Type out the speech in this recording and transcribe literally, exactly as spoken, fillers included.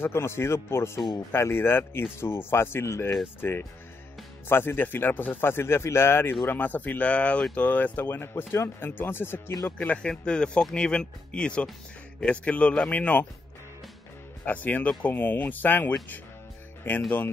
Reconocido por su calidad y su fácil, este, fácil de afilar, pues es fácil de afilar y dura más afilado y toda esta buena cuestión. Entonces aquí lo que la gente de Fallkniven hizo es que lo laminó haciendo como un sándwich en donde